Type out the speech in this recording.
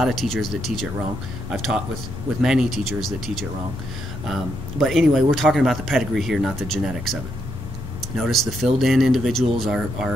Of teachers that teach it wrong. I've taught with many teachers that teach it wrong. But anyway, we're talking about the pedigree here, not the genetics of it. Notice the filled in individuals are